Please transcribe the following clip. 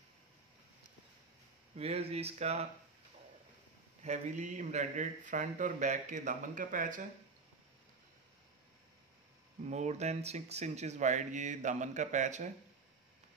Viewers, ये इसका heavily embroidered front और बैक के दामन का पैच है। More than 6 inches wide ये दामन का पैच है।